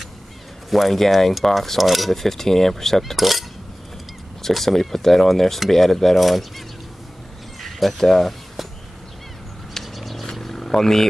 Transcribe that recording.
Wangang box on it with a 15 amp receptacle. Looks like somebody put that on there, somebody added that on. But on the